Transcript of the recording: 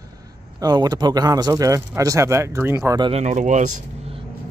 Oh, it went to Pocahontas. Okay. I just have that green part. I didn't know what it was.